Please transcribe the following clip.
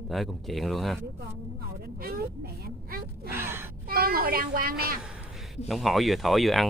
Tới công chuyện luôn ha. Con ngồi đàng hoàng nè. Nóng hổi vừa thổi vừa ăn.